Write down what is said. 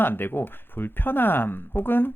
안 되고 불편함 혹은